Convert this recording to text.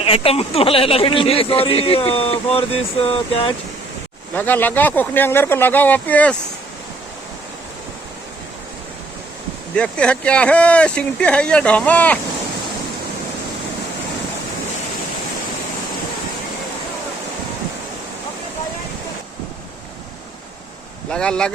Item तुम्हाला यायला भेटली. Sorry for this catch. लगा लगा, कोकणी एंगलर को लगा वापस. देखते हैं क्या है, सिंगटी है ये ढोमा. लगा लगा.